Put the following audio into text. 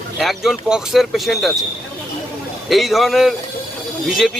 একজন পক্সের পেশেন্ট আছে। এই ধরনের বিজেপি।